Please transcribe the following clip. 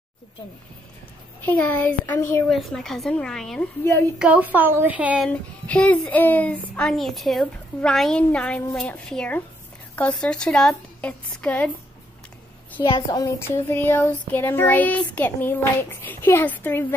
Hey guys, I'm here with my cousin Ryan. Yo, go follow him. His is on YouTube, Ryan9 Lamphere. Go search it up. It's good. He has only 2 videos. Get him likes, get me likes. He has 3